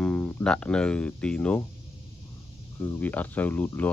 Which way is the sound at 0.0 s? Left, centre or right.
Centre.